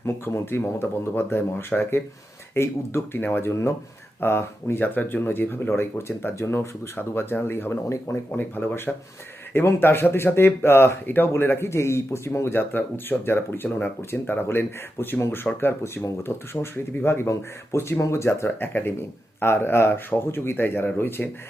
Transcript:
মুখ্যমন্ত্রী মমতা বন্দ্যোপাধ্যায় মহাশয়াকে এই উদ্যোগটি নেওয়ার জন্য। উনি যাত্রার জন্য যেভাবে লড়াই করছেন তার জন্য শুধু সাধুবাদ জানালেই হবে না, অনেক অনেক অনেক ভালোবাসা। এবং তার সাথে সাথে এটাও বলে রাখি যে এই পশ্চিমবঙ্গ যাত্রা উৎসব যারা পরিচালনা করছেন তারা হলেন পশ্চিমবঙ্গ সরকার, পশ্চিমবঙ্গ তথ্য সংস্কৃতি বিভাগ এবং পশ্চিমবঙ্গ যাত্রা একাডেমি। আর সহযোগিতায় যারা রয়েছেন